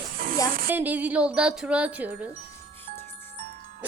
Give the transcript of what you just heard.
Ya rezil oldu, turu atıyoruz.